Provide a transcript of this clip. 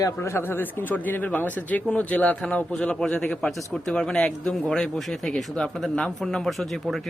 আপনারা সাথে সাথে স্ক্রিনশট দিয়ে নেবেন। বাংলাদেশের যে কোনো জেলা, থানা, উপজেলা পর্যায় থেকে পারচেস করতে পারবেন একদম ঘরে বসে থেকে। শুধু আপনাদের নাম, ফোন নাম্বার সহ যে প্রোডাক্ট।